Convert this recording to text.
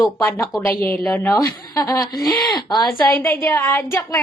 Lupad na kulay yellow, no? Oh, so, hindi, joke lang.